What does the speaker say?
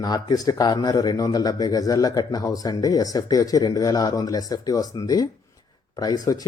North east corner 270 గజాల్లో కట్టిన house అండి. ఎస్ఎఫ్టీ వచ్చి 2600 ఎస్ఎఫ్టీ వస్తుంది. ప్రైస్ వచ్చి